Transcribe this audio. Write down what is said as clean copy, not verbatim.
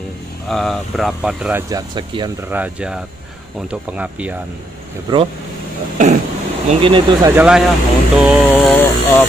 berapa derajat, sekian derajat untuk pengapian ya bro. Mungkin itu sajalah ya untuk.